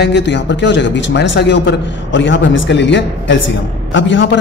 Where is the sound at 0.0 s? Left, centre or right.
Left.